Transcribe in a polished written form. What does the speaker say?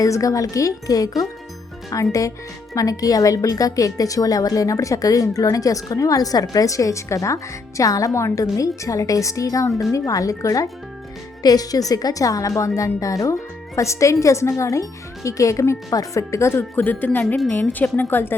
వాళ్ళకి కేకు అంటే మనకి అవైలబుల్గా కేక్ తెచ్చే వాళ్ళు ఎవరు లేనప్పుడు చక్కగా ఇంట్లోనే చేసుకొని వాళ్ళు సర్ప్రైజ్ చేయొచ్చు కదా. చాలా బాగుంటుంది, చాలా టేస్టీగా ఉంటుంది. వాళ్ళకి కూడా టేస్ట్ చూసాక చాలా బాగుంది అంటారు. ఫస్ట్ టైం చేసినా కానీ ఈ కేక్ మీకు పర్ఫెక్ట్గా కుదురుతుందండి. నేను చెప్పిన కొలత.